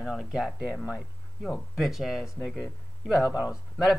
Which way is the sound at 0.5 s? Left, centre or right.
Right.